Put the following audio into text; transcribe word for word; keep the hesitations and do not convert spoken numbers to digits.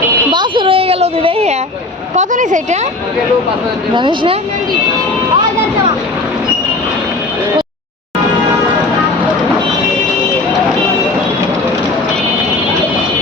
বাস রয়ে গেল দিদি। হ্যাঁ, কত নিছে এটা জানিস না?